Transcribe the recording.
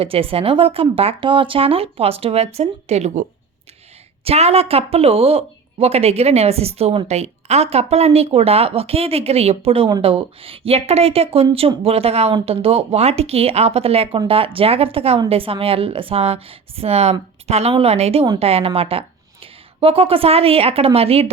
వచ్చేసాను. Welcome back to our channel Positive Vibes in Telugu. చాలా కప్పలు ఒక దగ్గర నివసిస్తూ ఉంటాయి. ఆ కప్పలన్నీ కూడా ఒకే దగ్గర ఎప్పుడూ ఉండవు. ఎక్కడైతే కొంచెం బురదగా ఉంటుందో వాటికి ఆపద లేకుండా జాగ్రత్తగా ఉండే సమయాలు స్థలంలో అనేది ఉంటాయన్నమాట. ఒక్కొక్కసారి అక్కడ మరీ.